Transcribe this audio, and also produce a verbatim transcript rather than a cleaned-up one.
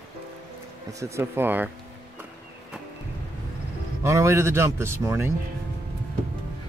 That's it so far. On our way to the dump this morning.